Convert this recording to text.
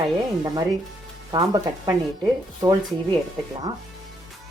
இந்த மாதிரி காம்பை கட் பண்ணிவிட்டு தோல் சீவி எடுத்துக்கலாம்.